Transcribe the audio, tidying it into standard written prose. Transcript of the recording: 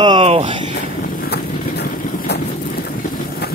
Oh.